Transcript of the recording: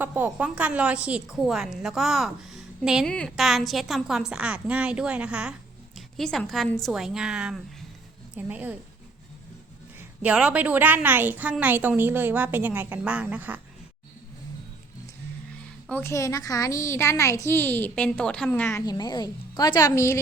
ปรกป้องกันรอยขีดข่วน แล้วก็เน้นการเช็ดทำความสะอาดง่ายด้วยนะคะ ที่สำคัญสวยงาม เห็นไหมเอ่ย เดี๋ยวเราไปดูด้านในข้างในตรงนี้เลยว่าเป็นยังไงกันบ้างนะคะ โอเคนะคะ นี่ด้านในที่เป็นโต๊ะทำงานเห็นไหมเอ่ย ก็จะมี